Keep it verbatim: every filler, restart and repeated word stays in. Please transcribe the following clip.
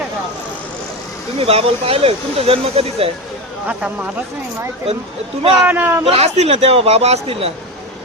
तुम्ही बाबाला पाहिलं? तुमचा जन्म कधीच आहे? आता मलाच नाही माहिती. पण तुम्ही पण, पण असतील ना तेव्हा बाबा असतील ना?